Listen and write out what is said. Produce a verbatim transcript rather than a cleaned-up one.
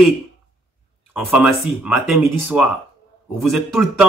En pharmacie, matin, midi, soir, où vous êtes tout le temps.